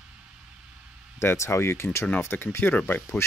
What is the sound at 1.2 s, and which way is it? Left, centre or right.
Speech, left.